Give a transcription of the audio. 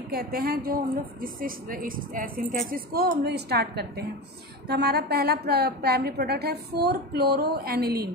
कहते हैं जो हम लोग जिससे इस सिंथेसिस को हम लोग स्टार्ट करते हैं। तो हमारा पहला प्राइमरी प्रोडक्ट है 4 क्लोरो एनिलीन।